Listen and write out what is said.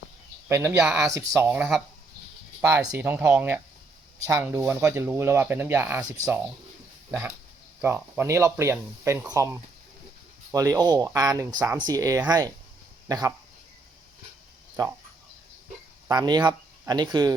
เป็นน้ำยา R12 นะครับ ป้ายสีทองทองๆเนี่ย ช่างดูกันก็จะรู้แล้วว่าเป็นน้ำยา R12 นะฮะ ก็วันนี้เราเปลี่ยนเป็นคอม Vario R13CA ให้นะครับ ก็ตามนี้ครับ อันนี้คือ